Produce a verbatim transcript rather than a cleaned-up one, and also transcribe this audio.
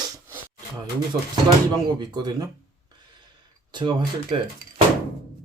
자, 여기서 두 가지 방법이 있거든요. 제가 봤을 때.